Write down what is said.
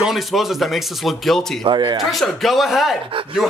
Don't expose us. That makes us look guilty. Oh, yeah. Trisha, go ahead. You